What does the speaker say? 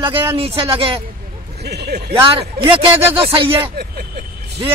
लगे या नीचे लगे यार, ये कह दे तो सही है।